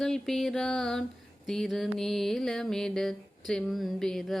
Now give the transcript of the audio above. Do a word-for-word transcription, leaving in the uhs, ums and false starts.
பிரான் திருநீலமிடற்றெம்பிரான்.